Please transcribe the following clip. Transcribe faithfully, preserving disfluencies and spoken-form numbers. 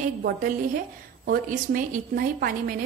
एक बॉटल ली है और इसमें इतना ही पानी मैंने।